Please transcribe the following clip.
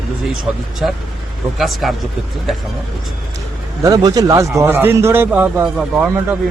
কিন্তু সেই সদিচ্ছার প্রকাশ কার্যক্ষেত্রে দেখানো উচিত। দাদা বলছে লাস্ট 10 দিন ধরে গভর্নমেন্ট অফ।